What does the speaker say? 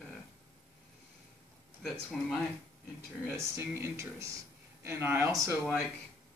That's one of my interesting interests. And I also like